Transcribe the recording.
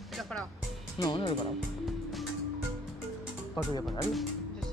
¿Lo has parado? No, no lo he parado. ¿Para qué voy a pararlo?